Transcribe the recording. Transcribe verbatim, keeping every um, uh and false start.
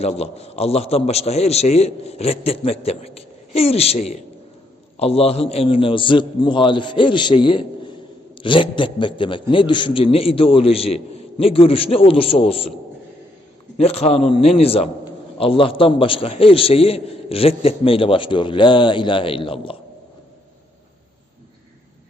İllallah. Allah'tan başka her şeyi reddetmek demek. Her şeyi. Allah'ın emrine zıt, muhalif her şeyi reddetmek demek. Ne düşünce, ne ideoloji, ne görüş, ne olursa olsun. Ne kanun, ne nizam. Allah'tan başka her şeyi reddetmeyle başlıyor. La ilahe illallah.